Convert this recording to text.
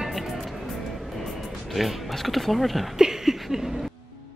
So yeah, let's go to Florida.